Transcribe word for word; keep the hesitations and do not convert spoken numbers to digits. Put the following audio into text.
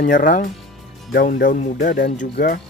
Menyerang daun-daun muda dan juga.